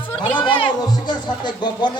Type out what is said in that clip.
ভালো ভালো রসিকের সাথে গোপনে।